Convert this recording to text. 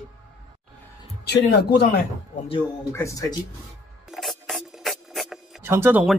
确定了故障呢，我们就开始拆机。像这种问